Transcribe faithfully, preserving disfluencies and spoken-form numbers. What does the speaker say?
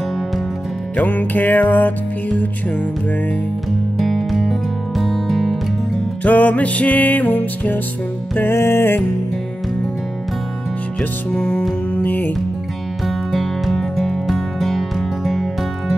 I don't care what the future brings. Told me she wants just one thing. She just wants me.